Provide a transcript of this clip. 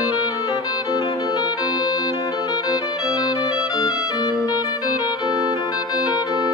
(no speech)